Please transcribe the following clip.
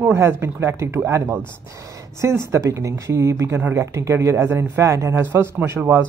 Moore has been connected to animals since the beginning. She began her acting career as an infant, and her first commercial was